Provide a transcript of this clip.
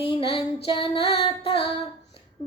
दिनंच नाथा.